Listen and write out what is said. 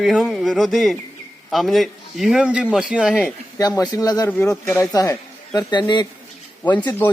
EVM विरोधी म्हणजे EVM जी machine आहे त्या मशीनला जर विरोध करायचा आहे तर त्यांनी एक वंचित बहुजन.